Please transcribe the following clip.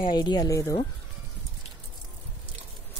Idea లేదు.